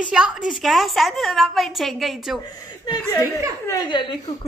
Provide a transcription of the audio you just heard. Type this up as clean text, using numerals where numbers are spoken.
Sjovt, de skal have sandheden om, hvad I tænker, I to. Nadia er lidt kuku.